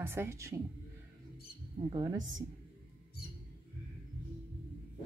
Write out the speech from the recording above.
Certinho. Agora sim.